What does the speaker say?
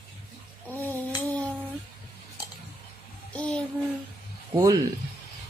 Im. Kul.